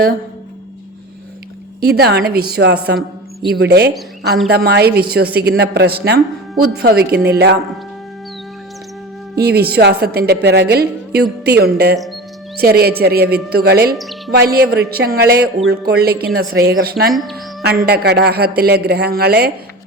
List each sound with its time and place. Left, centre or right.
1.8 s a woman's voice: right
9.3 s a woman's voice: right
17.1 s speech: centre
17.6 s a woman's voice: right